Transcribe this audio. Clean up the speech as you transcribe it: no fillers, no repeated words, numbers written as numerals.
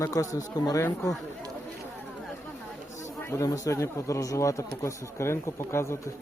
На Косівському ринку. Будемо сьогодні подорожувати по Косівському ринку, показувати.